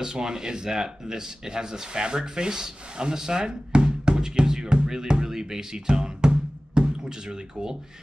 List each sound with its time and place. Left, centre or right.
0.0 s speech: right